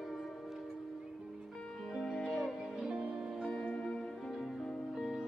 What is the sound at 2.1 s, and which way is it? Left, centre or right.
Music, centre.